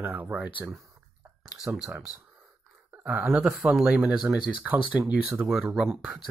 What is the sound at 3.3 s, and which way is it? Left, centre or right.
Speech, centre.